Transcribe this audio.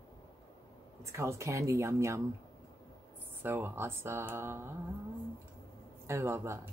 It's called Candy Yum Yum. So awesome. I love that.